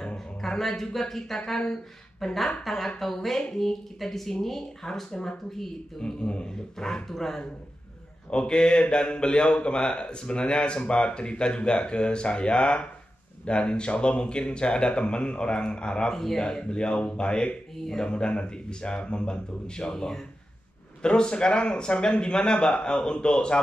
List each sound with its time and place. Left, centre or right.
0.4 s a man's voice: centre
8.3 s a man's voice: left
16.1 s speech: centre
16.4 s a man's voice: left